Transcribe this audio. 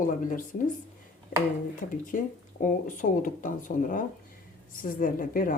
Olabilirsiniz. Tabii ki o soğuduktan sonra sizlerle beraber.